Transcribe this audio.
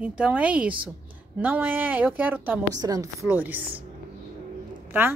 Então é isso. Não é, eu quero estar mostrando flores, tá?